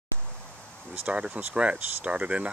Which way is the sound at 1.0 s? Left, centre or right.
Right.